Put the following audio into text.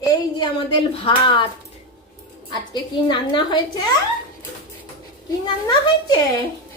এই যে আমাদের ভাত। আজকে কি রান্না হয়েছে? কি রান্না হয়েছে?